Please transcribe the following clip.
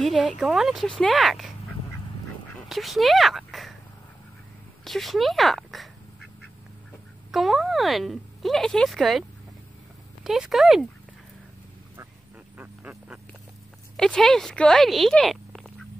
Eat it. Go on, it's your snack. It's your snack. It's your snack. Go on. Eat it. It tastes good. It tastes good. It tastes good. Eat it.